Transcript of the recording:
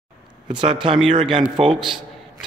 It's that time of year again, folks.